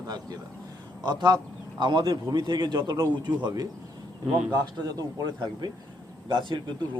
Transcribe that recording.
থাকছে না। অর্থাৎ আমাদের ভূমি থেকে যতটা উঁচু হবে এবং গাছটা যত উপরে থাকবে, গাছের কিন্তু।